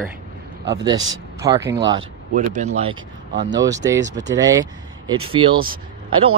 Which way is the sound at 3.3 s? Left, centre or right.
Right.